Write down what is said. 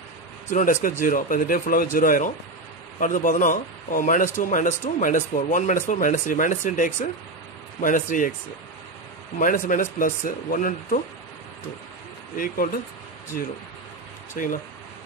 0 x square 0. அப்போ இந்த term ஃபுல்லாகவே 0 ஆயிரும். அடுத்து பார்த்தோன்னா minus 2 minus 2 minus 4, 1 minus 4 minus 3, minus 3 x minus 3 x, minus minus plus 1 into 2 2 equal to 0. சரிங்களா?